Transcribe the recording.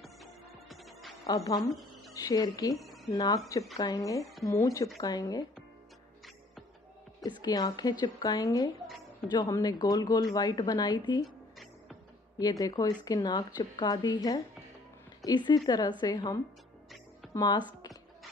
अब हम शेर की नाक चिपकाएंगे, मुंह चिपकाएंगे, इसकी आंखें चिपकाएंगे जो हमने गोल गोल वाइट बनाई थी। ये देखो, इसकी नाक चिपका दी है। इसी तरह से हम मास्क।